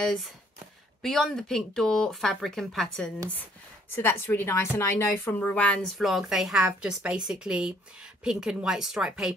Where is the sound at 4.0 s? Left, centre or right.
Left.